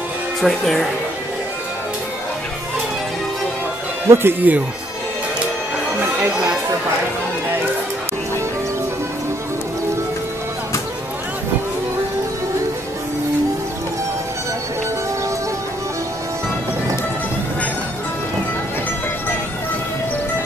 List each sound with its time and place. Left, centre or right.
0.4 s speech: centre
4.1 s speech: right
5.9 s chatter: right
6.3 s speech: centre